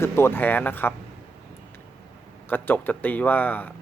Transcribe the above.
คือตัวแท้นะครับ กระจกจะตีว่า